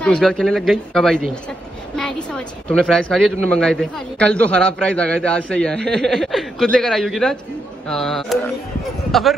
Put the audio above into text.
तुम उसके साथ खेलने लग गई? कब आई थी? मैं आई थी 6:15। तुमने फ्राइज खा लिए? तुमने मंगाए थे? कल तो खराब फ्राइज आ गए थे, आज सही है। खुद लेकर आई होगी ना आज? हाँ। अगर।